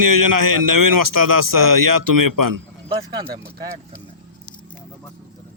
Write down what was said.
नियोजन आहे नवीन वस्तादासह, या तुम्ही पण. बस कांदा, मग काय अडचण नाही.